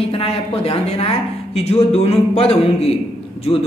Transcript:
इतना ही आपको ध्यान देना है कि जो दोनों पद होंगे, जो।